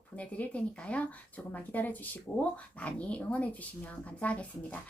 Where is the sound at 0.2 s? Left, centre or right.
Left.